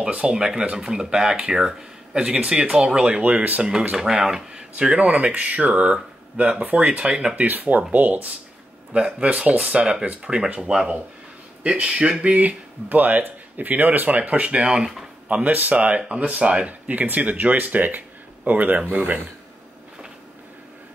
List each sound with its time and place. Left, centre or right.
0.0 s speech: right
3.1 s speech: right
3.9 s speech: centre; by 7.0 s right
7.0 s speech: centre
7.3 s speech: right
8.9 s speech: right
15.2 s speech: right